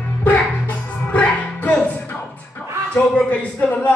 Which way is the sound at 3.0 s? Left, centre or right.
Left.